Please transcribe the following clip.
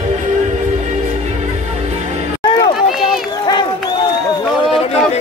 Los jugadores del Olimpia.